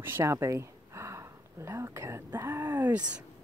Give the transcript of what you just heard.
Shabby. Look at those.